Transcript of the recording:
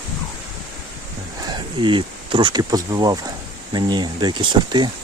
І трошки позбивав мені деякі сорти.